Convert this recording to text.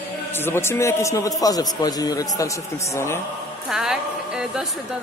Czy zobaczymy jakieś nowe twarze w składzie New Red Starsie w tym sezonie? Tak, doszły do